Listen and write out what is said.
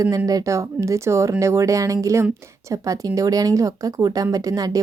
കേട്ടോ. ഇത് ചോറിന്റെ കൂടെയാണെങ്കിലും ചപ്പാത്തീന്റെ കൂടെയാണെങ്കിലും ഒക്കെ കൂട്ടാൻ പറ്റുന്ന.